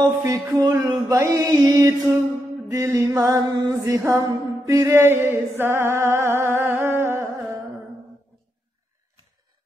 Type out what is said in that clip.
کلبه تو دل من ز هم بریزد.